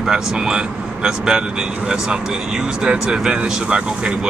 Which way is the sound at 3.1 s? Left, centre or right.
Centre.